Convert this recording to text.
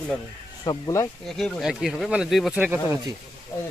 সবগুলাই একই হবে, মানে 2 বছরের কাছাকাছি।